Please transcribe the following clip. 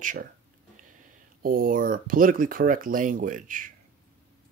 Or politically correct language.